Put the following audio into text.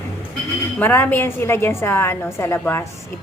Marami yan sila dyan sa ano, sa labas.